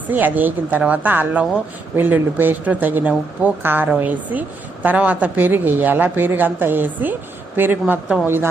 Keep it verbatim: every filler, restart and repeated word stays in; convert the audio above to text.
అది వేగిన తర్వాత అల్లము వెల్లుల్లి పేస్టు, తగిన ఉప్పు, కారం వేసి తర్వాత పెరుగు వేయాలి. పెరుగు అంతా వేసి పెరుగు మొత్తం ఇది.